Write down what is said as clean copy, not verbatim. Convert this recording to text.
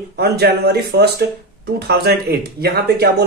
On January 1 2008। यहाँ पे क्या बोला?